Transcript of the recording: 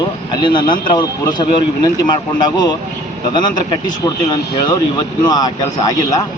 ಅಲ್ಲಿಂದ ನಂತರ ಅವರು ಪುರಸಭೆಯವರಿಗೆ ವಿನಂತಿ ಮಾಡಿಕೊಂಡಾಗೂ ತದನಂತರ ಕಟ್ಟಿಸ್ಕೊಡ್ತೀವಿ ಅಂತ ಹೇಳಿದವರು ಇವತ್ತಿಗೂ ಆ ಕೆಲಸ ಆಗಿಲ್ಲ.